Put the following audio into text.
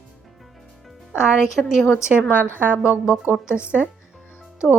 আর এখান দিয়ে হচ্ছে মানহা বক বক করতেছে। তো।